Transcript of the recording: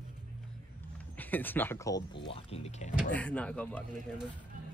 It's not called blocking the camera. Not called blocking the camera.